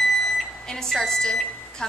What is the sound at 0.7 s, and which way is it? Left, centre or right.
A woman's voice, centre.